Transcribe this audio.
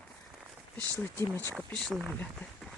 Пішли, Тімочка, пішли гуляти.